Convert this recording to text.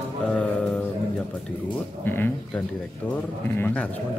Menjabat dirut dan direktur, maka harus mundur.